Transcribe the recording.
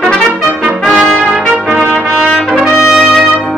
(no speech)